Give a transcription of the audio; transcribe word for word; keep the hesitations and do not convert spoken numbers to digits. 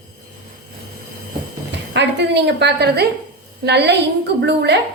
அடுத்தது நீங்கள் பார்க்குறது நல்ல இங்கு ப்ளூவில்.